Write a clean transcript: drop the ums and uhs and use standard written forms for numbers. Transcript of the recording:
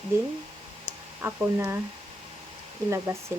Din ako na ilabas sila.